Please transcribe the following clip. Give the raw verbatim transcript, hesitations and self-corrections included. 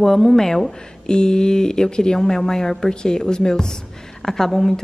Eu amo mel e eu queria um mel maior porque os meus acabam muito.